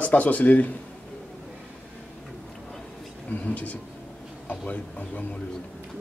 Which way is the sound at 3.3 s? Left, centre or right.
Left.